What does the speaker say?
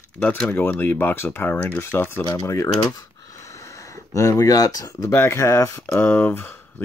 That's going to go in the box of Power Ranger stuff that I'm going to get rid of. Then we got the back half of the